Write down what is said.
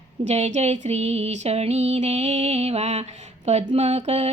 Jai Jai Shri शनिदेवा. Padmakar.